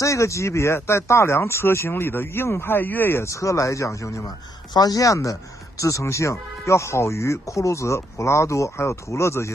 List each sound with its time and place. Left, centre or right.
0.0 s speech: left
3.3 s speech: left
4.7 s speech: left